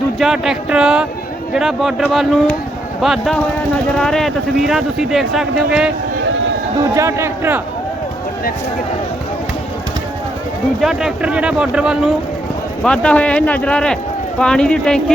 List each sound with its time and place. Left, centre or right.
0.2 s speech: centre
6.2 s run: right
6.9 s a man's voice: centre
10.8 s speech: centre